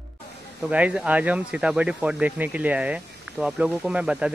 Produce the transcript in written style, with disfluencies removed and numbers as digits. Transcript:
तो गाइज़ आज हम सीताबर्डी फोर्ट देखने के लिए आए हैं। तो आप लोगों को मैं बता